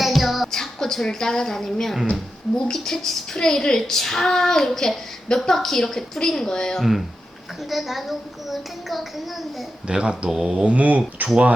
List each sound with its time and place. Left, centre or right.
0.0 s music: centre
0.5 s a woman's voice: centre
7.7 s a child's voice: centre
9.8 s speech: centre